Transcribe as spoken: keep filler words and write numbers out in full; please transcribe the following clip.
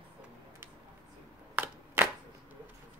Von mehr als achtzehntausend Hektar zerstört.